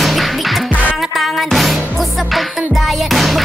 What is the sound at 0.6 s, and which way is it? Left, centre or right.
Music, left.